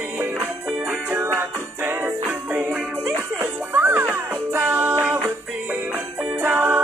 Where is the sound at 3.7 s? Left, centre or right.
Right.